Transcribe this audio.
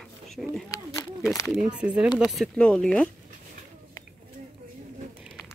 Şöyle göstereyim sizlere. Bu da sütlü oluyor.